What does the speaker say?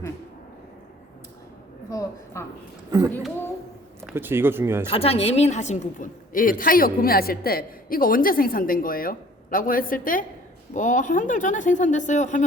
네. 그래서 그리고 그렇지, 이거 중요하지. 가장 예민하신 부분. 이 그렇지. 타이어 구매하실 때 이거 언제 생산된 거예요? 라고 했을 때 뭐 한 달 전에 생산됐어요 하면.